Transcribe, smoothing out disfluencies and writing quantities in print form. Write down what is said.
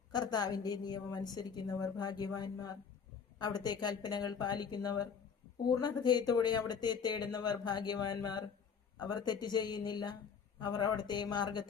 കർത്താവിന്റെ നിയമം അനുസരിക്കുന്നവർ ഭാഗ്യവാന്മാർ. അവിടുത്തെ കൽപ്പനകൾ പാലിക്കുന്നവർ, പൂർണ്ണ ഹൃദയത്തോടെ അവിടുത്തെ തേടുന്നവർ ഭാഗ്യവാന്മാർ. അവർ തെറ്റ് ചെയ്യുന്നില്ല. അവർ അവിടുത്തെ മാർഗത്തിൽ.